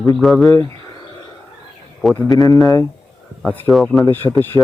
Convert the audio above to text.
স্বাভাবিকভাবে প্রতিদিনের ন্যায় আজকেও আপনাদের সাথে শেয়ার।